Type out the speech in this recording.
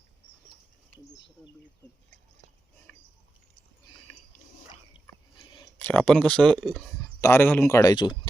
आपण कसं तार घालून काढायचो.